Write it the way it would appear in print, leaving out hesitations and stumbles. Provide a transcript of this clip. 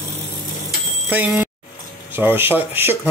Ping. So I shook